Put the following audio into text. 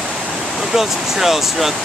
We're building some trails throughout the